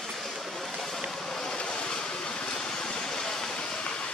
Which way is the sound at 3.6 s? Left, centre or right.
Left.